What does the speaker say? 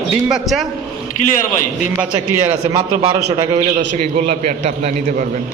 ডিম বাচ্চা ক্লিয়ার ভাই, ডিম বাচ্চা ক্লিয়ার আছে। মাত্র 1200 টাকা হইলে দর্শক এই গোল্লা পেয়ারটা আপনারা নিতে পারবেন।